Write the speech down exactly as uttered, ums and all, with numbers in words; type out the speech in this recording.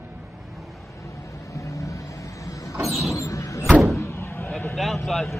Now the downside to